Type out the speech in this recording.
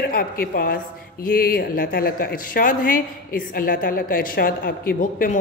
आपके पास ये अल्लाह ताला का इरशाद है। इस अल्लाह ताला का इरशाद आपकी बुक पे।